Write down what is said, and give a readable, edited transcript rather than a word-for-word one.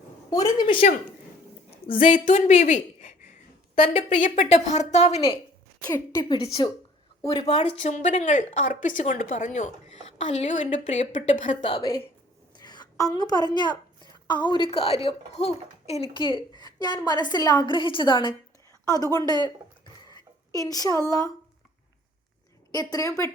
ഒരു നിമിഷം സൈത്തൂൻ ബീവി തന്റെ പ്രിയപ്പെട്ട ഭർത്താവിനെ കെട്ടിപ്പിടിച്ചു. ഒരുപാട് ചുംബനങ്ങൾ അർപ്പിച്ചുകൊണ്ട് പറഞ്ഞു, അല്ലയോ എന്റെ പ്രിയപ്പെട്ട ഭർത്താവേ, അങ്ങ് പറഞ്ഞ ആ ഒരു കാര്യം എനിക്ക് ഞാൻ മനസ്സിൽ ആഗ്രഹിച്ചതാണ്. അതുകൊണ്ട് ഇൻഷാ അല്ലാ എത്രയും പെട്ടെന്ന്.